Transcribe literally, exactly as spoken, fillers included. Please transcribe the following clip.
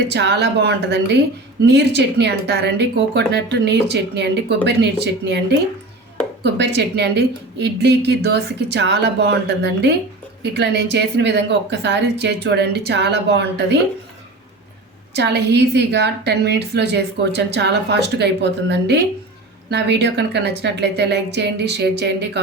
చాలా బాగుంటుందండి. నీరు చట్నీ అంటారండి, కోకోనట్ నీరు చట్నీ అండి, కొబ్బరి నీరు చట్నీ అండి, కొబ్బరి చట్నీ అండి. ఇడ్లీకి దోశకి చాలా బాగుంటుందండి. ఇట్లా నేను చేసిన విధంగా ఒక్కసారి చేసి చూడండి, చాలా బాగుంటుంది. చాలా ఈజీగా టెన్ మినిట్స్లో చేసుకోవచ్చు అని చాలా ఫాస్ట్గా అయిపోతుందండి. నా వీడియో కనుక నచ్చినట్లయితే లైక్ చేయండి, షేర్ చేయండి.